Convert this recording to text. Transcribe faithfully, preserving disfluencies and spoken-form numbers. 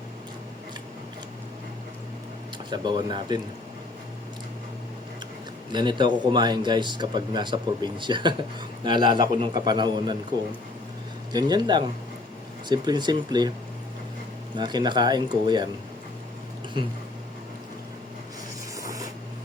Sabawan natin. Ganito ako kumain guys kapag nasa probinsya. Naalala ko nung kapanahonan ko. Ganyan lang. Simpleng-simple na kinakain ko yan.